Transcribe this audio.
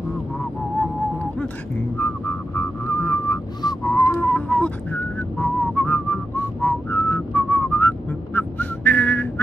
(no speech)